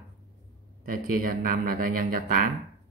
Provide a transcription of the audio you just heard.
Ta chia cho 5 là ta nhân cho 8.